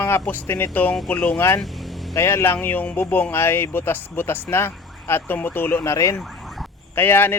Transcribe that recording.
Mga poste nitong kulungan. Kaya lang yung bubong ay butas-butas na at tumutulo na rin. Kaya.